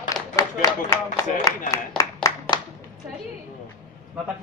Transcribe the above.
Jako celý, ne? Celý. Na.